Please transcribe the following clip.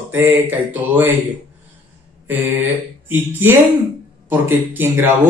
Discoteca y todo ello. ¿Y quién? Porque quien grabó